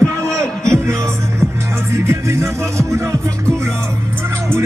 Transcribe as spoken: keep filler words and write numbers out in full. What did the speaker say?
Power, uno. Anti-gaming number uno, fuck culo.